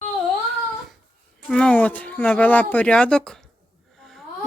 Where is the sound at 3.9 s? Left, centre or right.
Centre.